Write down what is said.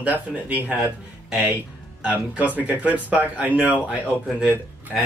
Definitely had a Cosmic Eclipse pack. I know I opened it.